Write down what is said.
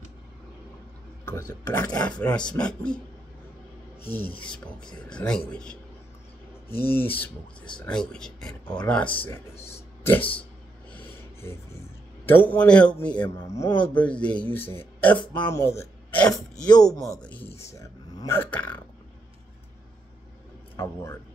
Because the black athlete that smacked me, he spoke his language. He spoke this language. And all I said is this. If you don't want to help me in my mom's birthday, you saying F my mother, F your mother. He said, Macau. I word.